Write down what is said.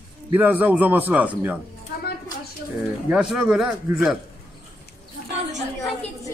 Biraz daha uzaması lazım yani. Yaşına göre güzel.